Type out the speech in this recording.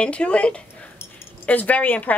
Into it is very impressive.